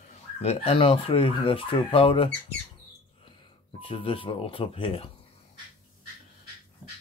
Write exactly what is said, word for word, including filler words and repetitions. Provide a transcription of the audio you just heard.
The N O three dash two powder, which is this little tub here.